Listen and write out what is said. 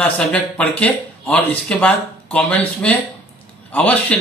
Subject पढ़ के और इसके बाद कमेंट्स में अवश्य।